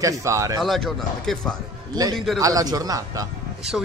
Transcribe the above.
Che fare? Alla giornata, che fare? Punto interrogativo. Alla giornata?